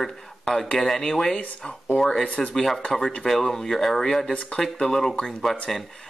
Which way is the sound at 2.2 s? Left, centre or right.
Left.